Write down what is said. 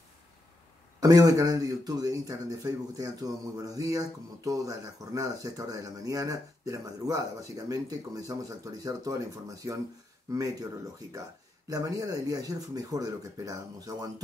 Amigos del canal de YouTube, de Instagram, de Facebook, tengan todos muy buenos días. Como todas las jornadas a esta hora de la mañana, de la madrugada básicamente, comenzamos a actualizar toda la información meteorológica. La mañana del día de ayer fue mejor de lo que esperábamos, aguantó.